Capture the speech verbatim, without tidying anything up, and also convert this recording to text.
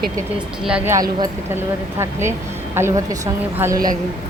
খেতে টেস্টি লাগে। আলু ভাতে টালু ভাতে থাকলে আলু ভাতের সঙ্গে ভালো লাগে।